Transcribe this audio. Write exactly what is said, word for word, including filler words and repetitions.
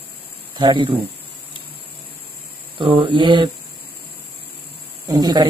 thirty two. तो ये इनकी कटिंग।